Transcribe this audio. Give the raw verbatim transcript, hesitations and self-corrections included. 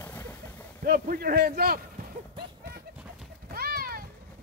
No, put your hands up.